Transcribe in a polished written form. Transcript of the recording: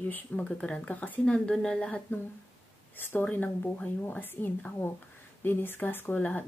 Magagrant ka kasi nandun na lahat ng story ng buhay mo. As in, ako, diniscuss ko lahat.